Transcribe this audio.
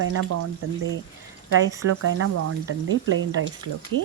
అయినా బాగుంటుంది, రైస్లోకైనా బాగుంటుంది, ప్లెయిన్ రైస్లోకి.